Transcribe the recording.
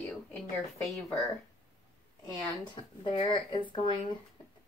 You in your favor. And there is going